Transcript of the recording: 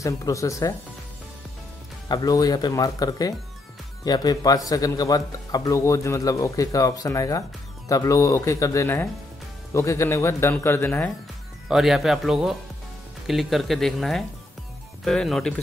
Same process है। आप लोगों को यहाँ पे मार्क करके यहाँ पे 5 सेकंड के बाद आप लोगों को जो मतलब ओके का ऑप्शन आएगा तो आप लोगों को ओके कर देना है। ओके करने के बाद डन कर देना है और यहाँ पे आप लोगों को क्लिक करके देखना है। नोटिफिकेशन।